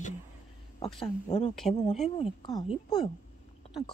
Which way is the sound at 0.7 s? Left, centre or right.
Centre.